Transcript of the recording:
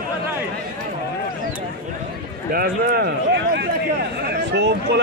Gazna. Sovib.